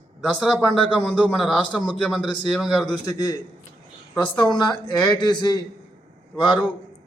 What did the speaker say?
దసరా పండగ ముందు మన రాష్ట్ర ముఖ్యమంత్రి సీఎం గారి దృష్టికి ప్రస్తుతం ఉన్న ఏఐటీసీ వారు